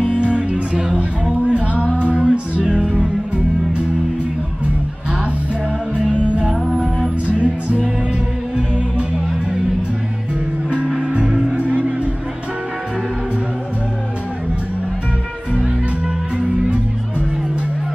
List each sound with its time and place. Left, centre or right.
0.0 s music: right
6.2 s music: right
6.7 s music: centre
7.2 s music: right
11.2 s music: centre
11.5 s music: right
16.3 s music: right